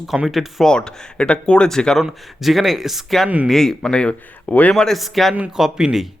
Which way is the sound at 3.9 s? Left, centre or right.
Centre.